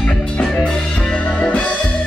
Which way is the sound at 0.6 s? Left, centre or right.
Centre.